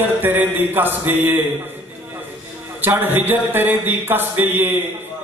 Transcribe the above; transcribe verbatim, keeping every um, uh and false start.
तेरे दी कस गई ए, चढ़ हिजर तेरे दी कस गई ए।